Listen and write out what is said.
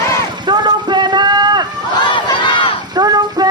Tunung pen a! Tunung pen.